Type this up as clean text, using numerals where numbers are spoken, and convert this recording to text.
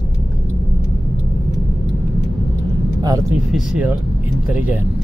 Artificial Intelligence.